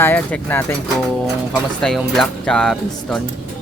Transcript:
Tayo, check natin kung kamusta yung block tsaka piston.